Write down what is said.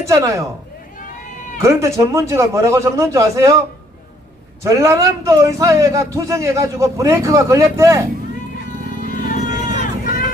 했잖아요. 그런데 전문지가 뭐라고 적는 줄 아세요? 전라남도 의사회가 투쟁해가지고 브레이크가 걸렸대.